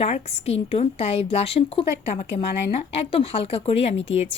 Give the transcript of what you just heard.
Dark skin tone, তাই ব্লাশন খুব একটা আমাকে মানায় না, একদম হালকা করেই আমি দিয়েছি।